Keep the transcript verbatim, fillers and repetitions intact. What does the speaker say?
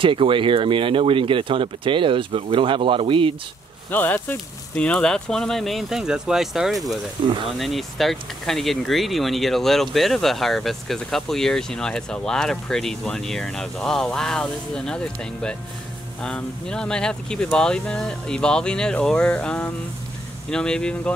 Takeaway here, I mean, I know we didn't get a ton of potatoes, but we don't have a lot of weeds. No, that's a, you know, that's one of my main things. That's why I started with it, you know, and then you start kind of getting greedy when you get a little bit of a harvest, because a couple years, you know, I had a lot of pretties one year, and I was, oh, wow, this is another thing. But, um, you know, I might have to keep evolving it, evolving it, or, um, you know, maybe even going